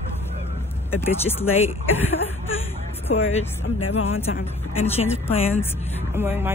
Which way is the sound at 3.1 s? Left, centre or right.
Centre.